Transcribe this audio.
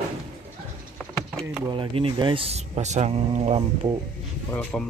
Oke, dua lagi nih guys, pasang lampu welcome.